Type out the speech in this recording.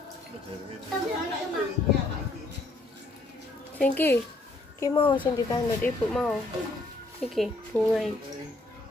Sing ki mau sing ditandur ibu mau. Iki bunga iki.